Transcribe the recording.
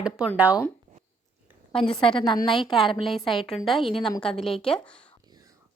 അടുപ്പുണ്ടാവും. പഞ്ചസാര നന്നായി കാരമലൈസ് ആയിട്ടുണ്ട്. ഇനി നമുക്കതിലേക്ക്